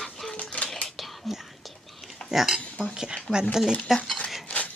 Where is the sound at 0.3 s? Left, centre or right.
Left.